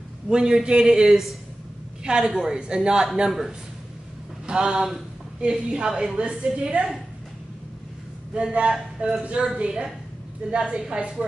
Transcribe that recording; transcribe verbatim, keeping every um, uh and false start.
When your data is categories and not numbers. Um, if you have a list of data, then that observed data, then that's a chi-square.